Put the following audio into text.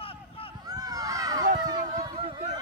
Tu vois, tu mets en difficulté.